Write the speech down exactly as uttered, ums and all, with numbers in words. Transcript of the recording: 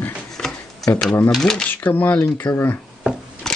Этого наборчика маленького.